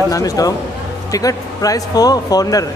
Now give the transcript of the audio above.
Vietnamese dong. Ticket price for foreigner.